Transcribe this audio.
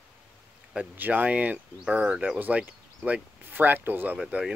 A giant bird that was like fractals of it though. You